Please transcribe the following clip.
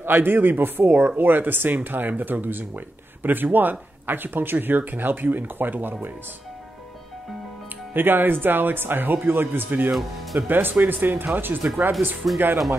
Ideally before or at the same time that they're losing weight. But if you want, acupuncture here can help you in quite a lot of ways. Hey guys, it's Alex. I hope you liked this video. The best way to stay in touch is to grab this free guide on my